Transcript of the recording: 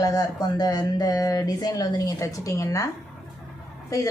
அழகாக இருக்கும் இந்த டிசைனில் வந்து நீங்கள் தைச்சிட்டிங்கன்னா. இப்போ இதில்.